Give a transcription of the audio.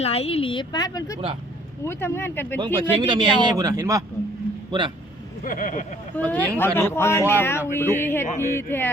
หลายอีหลีป้าดมันคือ พุ่นน่ะ อุ้ยทำงานกันเป็นทีม เบิ่งปลาเข็งมีแต่เมียไงพุ่นน่ะเห็นบ่ พุ่นน่ะ ปลาเข็ง ปลาดุก ปลาคอแม่วีเฮ็ดดีแท้